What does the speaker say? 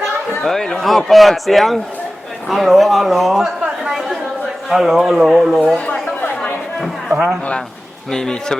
เฮ้ยหลวง เอาเปิดเสียง ฮัลโหลฮัลโหล ฮัลโหลฮัลโหลฮัลโหล ฮะ ข้างล่างมีส